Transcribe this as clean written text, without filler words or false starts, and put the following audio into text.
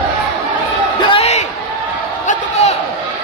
Biray! Adto ka!